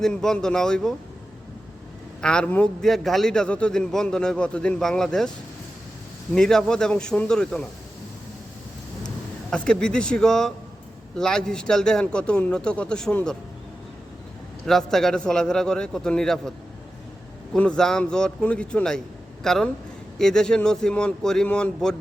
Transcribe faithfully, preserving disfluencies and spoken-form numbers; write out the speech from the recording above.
বন্ধ না হইব আর মুখ দিয়ে গালিটা যতদিন বন্ধ না হইব, ততদিন বাংলাদেশ নিরাপদ এবং সুন্দর হইতো না। আজকে বিদেশি লাইফ স্টাইল দেখেন কত উন্নত, কত সুন্দর, রাস্তাঘাটে চলাফেরা করে কত নিরাপদ, কোনো জাম জট কোনো কিছু নাই। কারণ এদেশে নসিমন, করিমন, বোট।